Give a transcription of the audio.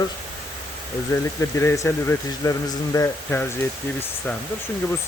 Özellikle bireysel üreticilerimizin de tercih ettiği bir sistemdir. Çünkü bu